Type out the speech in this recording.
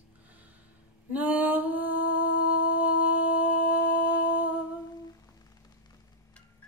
Now.